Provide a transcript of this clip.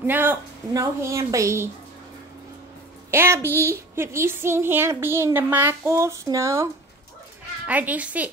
No, no Hamby. Abby, have you seen Hamby and the Michaels? No? Are they sitting?